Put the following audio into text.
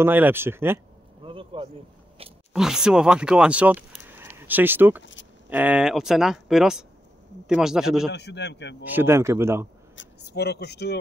Do najlepszych, nie? No dokładnie. Podsumowanko one shot. 6 sztuk. Ocena, Pyros? Ty masz zawsze dużo. Ja dał siódemkę, bo Siódemkę by dał. Sporo kosztują.